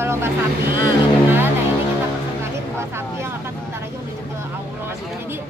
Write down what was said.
Lomba sapi gitu kan. Nah, ini kita persembahin buat sapi yang akan sebentar lagi menuju ke Allah gitu. Jadi.